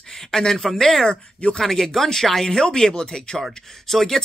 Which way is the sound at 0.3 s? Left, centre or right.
Centre.